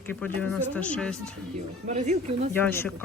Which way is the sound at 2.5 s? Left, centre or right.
Centre.